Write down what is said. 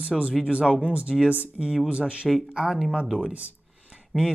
Seus vídeos há alguns dias e os achei animadores. Minha